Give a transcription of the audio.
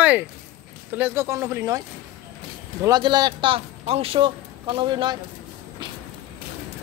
তো let's go Karnaphuli নয়, ভোলা জেলার একটা অংশ কর্ণফুলী নয়।